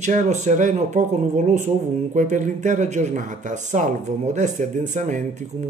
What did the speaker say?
Cielo sereno poco nuvoloso ovunque per l'intera giornata, salvo modesti addensamenti.